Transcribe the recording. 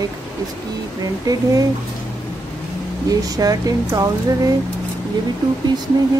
इसकी प्रिंटेड है। ये shirt and trouser है, ये भी 2 पीस में है।